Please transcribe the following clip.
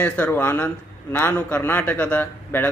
ಹೆಸರು ಆನಂದ್. ನಾನು ಕರ್ನಾಟಕದ.